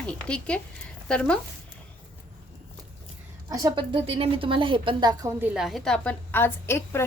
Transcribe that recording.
ठीक आहे. तर मग अशा पद्धतीने मी तुम्हाला हे पण दाखवून दिलं आहे. तर आपण आज एक प्रश्न.